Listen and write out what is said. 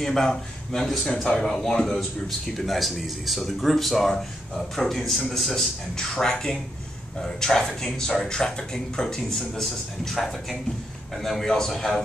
About, and I'm just going to talk about one of those groups, keep it nice and easy. So the groups are protein synthesis and trafficking, protein synthesis and trafficking. And then we also have